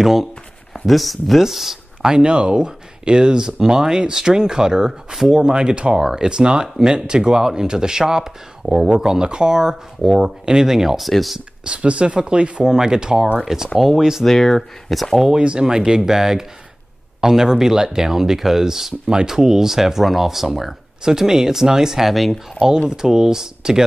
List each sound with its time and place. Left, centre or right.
0.0 s speech: centre
11.1 s speech: centre
11.6 s speech: right
12.6 s speech: centre
13.7 s speech: centre
14.2 s speech: centre
15.3 s speech: right
22.1 s speech: centre
22.8 s speech: centre